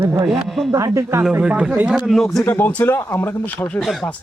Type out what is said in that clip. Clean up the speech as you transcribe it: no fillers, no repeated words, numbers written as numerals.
এইখানে লোক যেটা বলছিল আমরা কিন্তু সরাসরি তার।